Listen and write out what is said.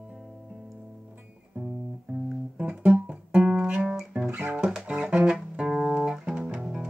(no speech)